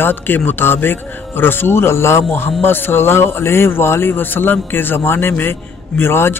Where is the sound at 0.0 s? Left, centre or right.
Left.